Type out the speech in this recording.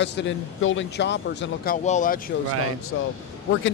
In building choppers, and look how well that show's done. So we're